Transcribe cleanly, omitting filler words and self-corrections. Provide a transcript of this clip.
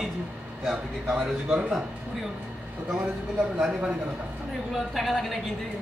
তাই আপনি কি কামাই রুজি করেন না? তো কামাই রুজি করলে আপনি লাইনে পানি কেন খান? এগুলো টাকা লাগে না কিনতে।